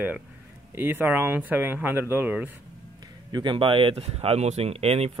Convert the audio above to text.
It's around $700. You can buy it almost in any